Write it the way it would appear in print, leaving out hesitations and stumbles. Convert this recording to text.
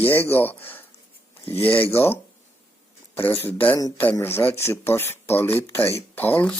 Jego prezydentem Rzeczypospolitej Polskiej.